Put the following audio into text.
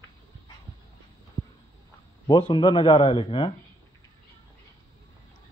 बहुत सुंदर नज़ारा है लेकिन है।